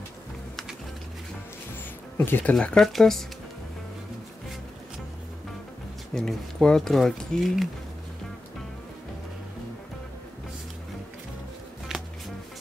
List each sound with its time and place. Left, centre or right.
2.1 s speech: left
2.6 s speech: centre
6.1 s speech: centre
11.9 s music: centre